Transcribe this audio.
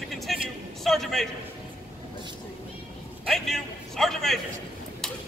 To continue, Sergeant Major. Thank you, Sergeant Major.